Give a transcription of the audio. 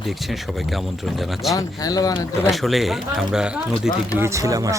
দেখছেন, সবাইকে আমন্ত্রণ জানাচ্ছি। তো আসলে আমরা নদীতে গিয়েছিলাম।